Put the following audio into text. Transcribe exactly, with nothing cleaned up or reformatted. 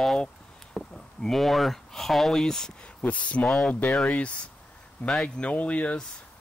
More hollies with small berries, magnolias.